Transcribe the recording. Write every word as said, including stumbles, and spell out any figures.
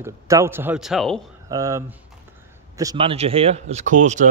We've got Delta Hotel. Um, this manager here has caused a